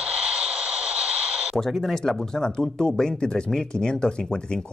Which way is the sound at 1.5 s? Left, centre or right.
Centre.